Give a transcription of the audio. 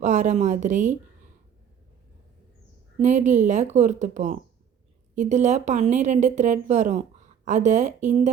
வர மாதிரி நீடில் கோர்த்துப்போம். இதில் 12 த்ரெட் வரும். அதை இந்த